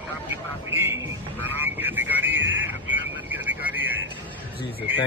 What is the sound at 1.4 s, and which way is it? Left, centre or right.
Vehicle, centre.